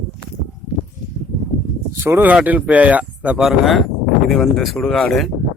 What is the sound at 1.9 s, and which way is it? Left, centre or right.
Speech, right.